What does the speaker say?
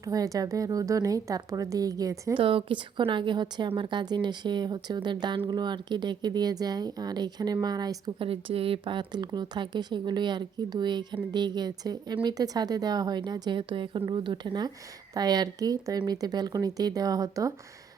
হয়ে যাবে, রোদও নেই, তারপরে দিয়ে গিয়েছে। তো কিছুক্ষণ আগে হচ্ছে আমার কাজিন এসে হচ্ছে ওদের ধানগুলো আর কি ডেকে দিয়ে যায়। আর এখানে মা রাইস কুকারের যে পাতিলগুলো থাকে সেগুলোই আর কি ধুয়ে এখানে দিয়ে গিয়েছে। এমনিতে ছাদে দেওয়া হয় না, যেহেতু এখন রোদ ওঠে না তাই আর কি, তো এমনিতে ব্যালকনিতেই দেওয়া হতো।